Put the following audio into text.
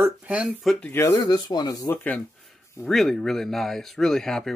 Pen put together. This one is looking really, really nice. Really happy.